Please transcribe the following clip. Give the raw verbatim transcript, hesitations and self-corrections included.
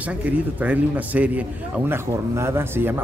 Han querido traerle una serie a una jornada, se llama.